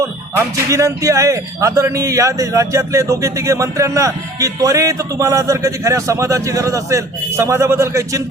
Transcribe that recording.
आमची विनंती आहे आदरणीय या राज्यातले दोघे तिघे मंत्र्यांना की त्वरित तुम्हाला जर कधी खऱ्या समाजाची गरज असेल, समाजाबद्दल काही चिंता.